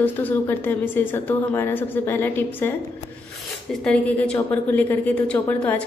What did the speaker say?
दोस्तों शुरू करते हैं हम इसे। तो हमारा सबसे पहला टिप्स है इस तरीके के चॉपर को लेकर के। तो चॉपर तो आज।